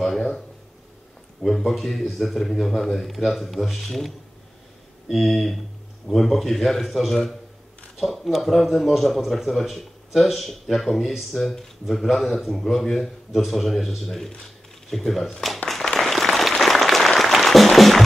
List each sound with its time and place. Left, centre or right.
0.0 s a sound: centre
1.4 s a man's voice: centre
15.9 s applause: centre